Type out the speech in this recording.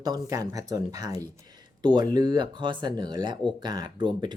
ต้นการผจญภัย ตัวเลือกข้อเสนอและโอกาสรวมไปถึง